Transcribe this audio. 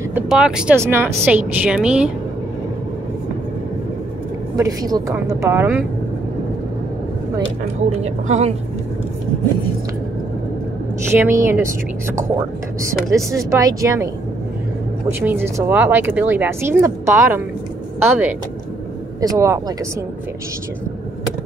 The box does not say Gemmy, but if you look on the bottom, wait, I'm holding it wrong. Gemmy Industries Corp. So this is by Gemmy, which means it's a lot like a Billy Bass. Even the bottom of it is a lot like a singing fish. Just.